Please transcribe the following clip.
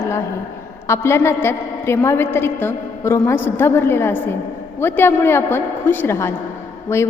आहे. आपल्या नात्यात प्रेमाव्यतिरिक्त रोमांससुद्धा भरलेला असेल व त्यामुळे आपण खुश राहाल.